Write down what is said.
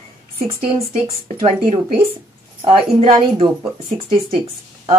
16 sticks 20 rupees. Indrani dhoop 60 sticks.